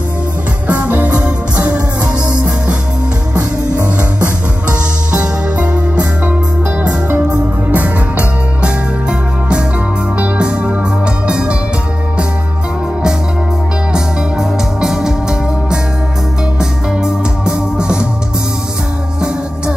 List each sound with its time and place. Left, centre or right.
0.7 s music: right
4.2 s music: centre
7.7 s music: right
10.1 s music: centre
13.9 s music: centre